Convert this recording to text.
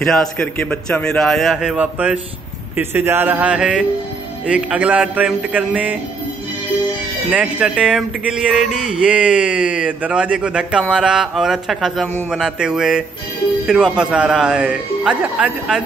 हिरास करके बच्चा मेरा आया है वापस, फिर से जा रहा है एक अगला अटेम्प्ट करने। नेक्स्ट अटेम्प्ट के लिए रेडी। ये दरवाजे को धक्का मारा और अच्छा खासा मुंह बनाते हुए फिर वापस आ रहा है। आजा आजा।